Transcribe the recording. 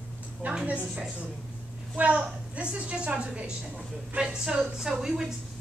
Not in this case. Well, this is just observation. Okay. But so we would.